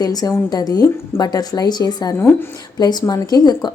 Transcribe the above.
తెలిసే ఉంటుంది, బటర్ఫ్లై చేశాను. ప్లస్ మనకి.